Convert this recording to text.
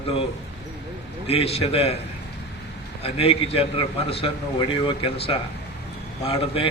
ಒಂದು ದೇಶದ ಅನೇಕ ಜನರ ಮನಸ್ಸನ್ನು ಒಡೆಯುವ ಕೆಲಸ ಮಾಡದೆ.